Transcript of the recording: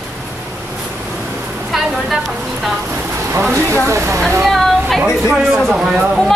잘 놀다 갑니다. 안녕. 파이팅. 고마워.